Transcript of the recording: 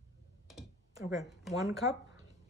Okay, 1 cup.